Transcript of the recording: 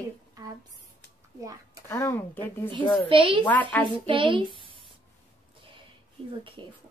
His abs. Yeah. I don't get this His girl. Face. His What are you face. He's okay for.